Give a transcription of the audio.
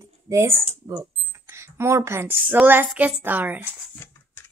This book. More pens. So let's get started.